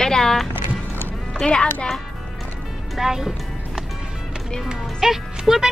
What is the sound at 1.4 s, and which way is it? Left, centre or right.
Speech, left.